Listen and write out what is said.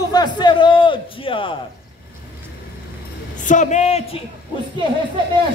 Serôdia. Somente os que receberam.